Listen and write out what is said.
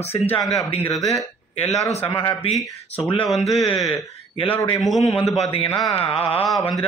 செஞ்சாங்க அப்படிங்கிறது எல்லாரும் செம ஹாப்பி. ஸோ உள்ளே வந்து எல்லாருடைய முகமும் வந்து பார்த்தீங்கன்னா ஆ வந்துட்டு.